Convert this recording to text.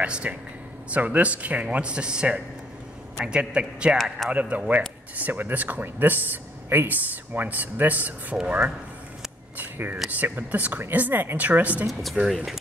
Interesting. So this king wants to sit and get the jack out of the way to sit with this queen. This ace wants this 4 to sit with this queen. Isn't that interesting? It's very interesting.